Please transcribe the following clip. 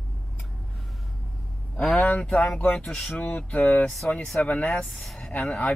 And I'm going to shoot Sony 7S, and I